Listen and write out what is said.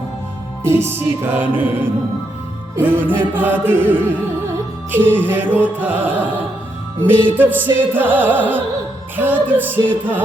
이 시간은 은혜 받을 기회로다. 믿읍시다, 받읍시다.